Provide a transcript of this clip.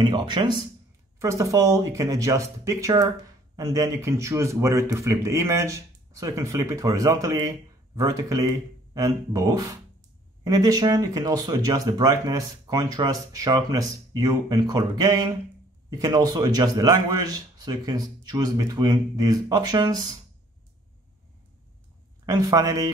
Many options. First of all, you can adjust the picture, and then you can choose whether to flip the image. So you can flip it horizontally, vertically, and both. In addition, you can also adjust the brightness, contrast, sharpness, hue, and color gain. You can also adjust the language, so you can choose between these options. And finally,